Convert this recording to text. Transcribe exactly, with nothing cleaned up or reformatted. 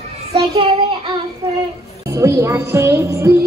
Secretary offer. We are shapes, we.